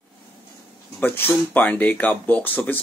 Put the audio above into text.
बच्चन पांडे का box office.